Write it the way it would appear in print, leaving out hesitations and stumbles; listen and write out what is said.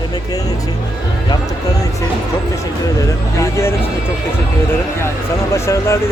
Emeklerin için, yaptıkların için çok teşekkür ederim. Bilgilerin için de çok teşekkür ederim. Sana başarılar dilerim.